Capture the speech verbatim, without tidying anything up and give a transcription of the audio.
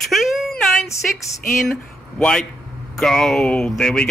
two nine six in white gold. There we go.